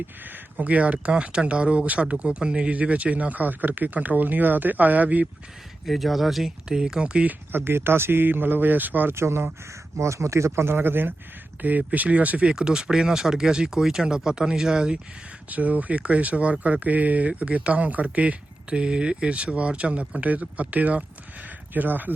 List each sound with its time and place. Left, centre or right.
0.5 s speech: right
5.8 s speech: centre
6.7 s speech: centre
7.0 s speech: right
7.5 s speech: right
9.1 s speech: right
10.0 s speech: right
11.6 s speech: right
12.5 s speech: centre
15.4 s speech: right